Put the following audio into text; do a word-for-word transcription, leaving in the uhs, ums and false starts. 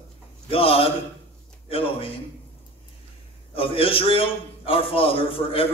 God, Elohim, of Israel, our Father, forever.